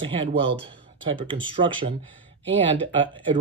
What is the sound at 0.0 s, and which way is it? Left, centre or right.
Speech, centre.